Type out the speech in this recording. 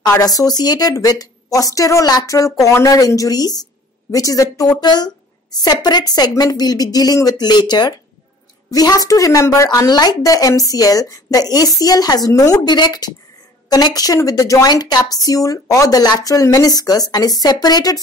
are associated with posterolateral corner injuries, which is a total separate segment we'll be dealing with later. We have to remember, unlike the MCL, the ACL has no direct connection with the joint capsule or the lateral meniscus and is separated